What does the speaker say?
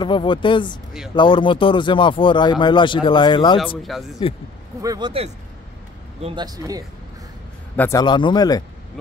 Vă votez, la următorul semafor ai mai luat și de la el alți. Și am zis, cu voi votez. Nu-mi dați și mie. Dar ți-a luat numele?